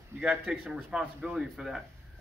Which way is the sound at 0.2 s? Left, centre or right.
Centre.